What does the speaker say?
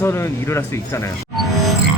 일을 할 수 있잖아요.